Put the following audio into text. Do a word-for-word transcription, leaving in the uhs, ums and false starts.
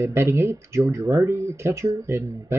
Batting eighth, Joe Girardi, catcher, and batting